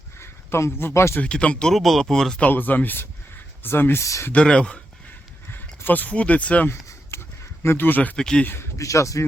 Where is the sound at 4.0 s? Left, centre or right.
Left.